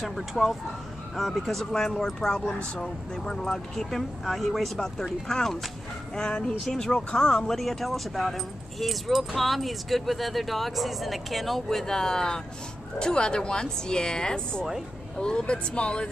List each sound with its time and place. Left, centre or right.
0.0 s speech: centre; by 16.1 s left